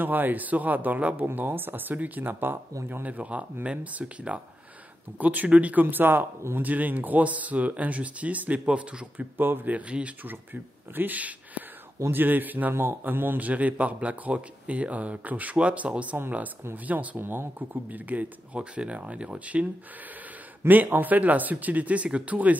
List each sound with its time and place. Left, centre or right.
0.0 s a man's voice: right
5.2 s speech: right
9.4 s speech: right
10.2 s a man's voice: right
17.2 s speech: right
17.8 s a man's voice: right
20.6 s speech: right